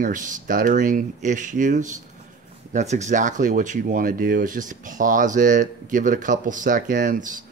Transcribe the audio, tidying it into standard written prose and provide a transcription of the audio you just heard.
Or stuttering issues. That's exactly what you'd want to do, is just pause it, give it a couple seconds.